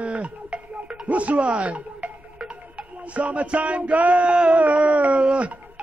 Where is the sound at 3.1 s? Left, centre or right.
Right.